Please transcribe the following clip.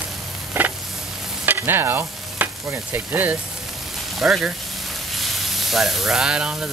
Now, we're gonna take this burger, slide it right onto